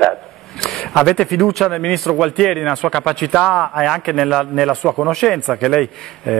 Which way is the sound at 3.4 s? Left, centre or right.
Centre.